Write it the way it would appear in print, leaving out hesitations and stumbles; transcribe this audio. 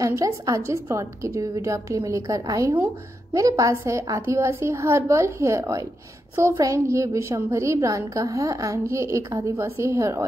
And friends, आज जिस product की रिव्यू वीडियो आपके लिए मैं लेकर आई हूँ, मेरे पास है Adivasi herbal hair oil. So friend, ये विशंभरी ब्रांड का है एंड ये एक आदिवासी हेयर ऑयल।